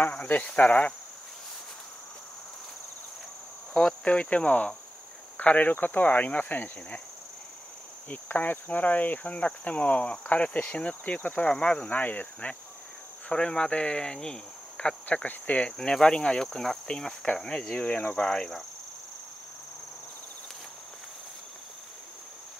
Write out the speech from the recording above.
でしたら放っておいても枯れることはありませんしね。1ヶ月ぐらい踏んなくても枯れて死ぬっていうことはまずないですね。それまでに活着して粘りが良くなっていますからね、地植えの場合は。